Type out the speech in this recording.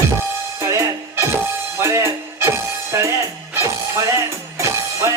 तळ्यात मळ्यात, तळ्यात मळ्यात.